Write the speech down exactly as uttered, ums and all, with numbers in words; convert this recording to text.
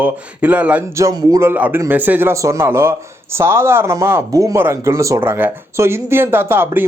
இல்லை லஞ்சம் ஊழல் அப்படின்னு மெசேஜ்லாம் சொன்னாலோ சாதாரணமாக பூமர் அங்கிள்னு சொல்கிறாங்க. ஸோ இந்தியன் தாத்தா அப்படி.